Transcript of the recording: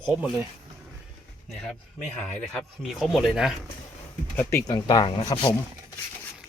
ครบหมดเลย นี่ครับ ไม่หายเลยครับ มีครบหมดเลยนะ พลาสติกต่างๆนะครับผม